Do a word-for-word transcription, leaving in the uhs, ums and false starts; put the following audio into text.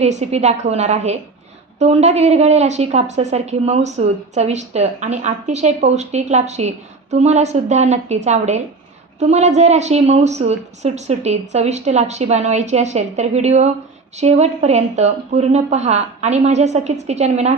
Recipe दाखवणार आहे. तोंडात विरघळेल अशी कापसासारखी मऊसूद, चविष्ट आणि अतिशय पौष्टिक लापशी तुम्हाला सुद्धा नक्कीच आवडेल. तुम्हाला जर अशी मऊसूद, सुटसुटीत, चविष्ट लापशी बनवायची असेल तर व्हिडिओ शेवटपर्यंत पूर्ण पहा आणि माझ्या सखीच किचन मीना.